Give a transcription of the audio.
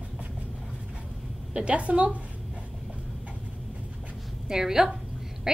The decimal. There we go.